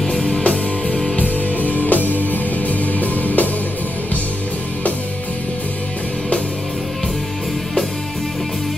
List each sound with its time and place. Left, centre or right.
0.0 s music: left
1.1 s music: left